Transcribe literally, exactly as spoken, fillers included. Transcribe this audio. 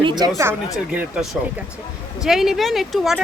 নিচেরটা। নিচের ঘেরেরটা সহ। ঠিক আছে, যেই নেবেন একটু অর্ডার।